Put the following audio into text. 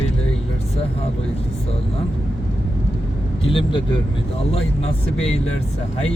Eylerse hayırlısıyla dilim de dönmedi. Allah nasip eylerse.